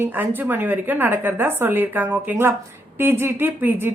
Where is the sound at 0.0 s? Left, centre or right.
Right.